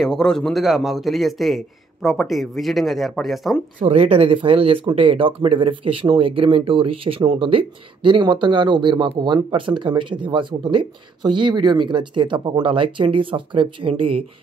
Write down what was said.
ఒకరోజు ముందుగా మాకు తెలియజేస్తే ప్రాపర్టీ విజిటింగ్ అయితే ఏర్పాటు చేస్తాం. సో రేట్ అనేది ఫైనల్ చేసుకుంటే document verification, agreement, registration ఉంటుంది. దీనికి మొత్తంగాను మీరు మాకు 1% కమిషన్ అయితే ఇవ్వాల్సి ఉంటుంది. సో ఈ వీడియో మీకు నచ్చితే తప్పకుండా లైక్ చేయండి, సబ్స్క్రైబ్ చేయండి.